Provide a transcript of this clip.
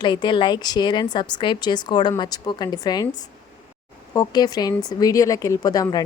అయితే like, share and subscribe చేసుకోవడం మర్చిపోకండి friends. Okay friends, వీడియోలోకి వెళ్ళిపోదాం రండి.